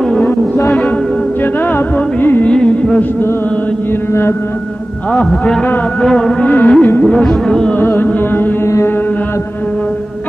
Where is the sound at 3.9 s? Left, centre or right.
Left.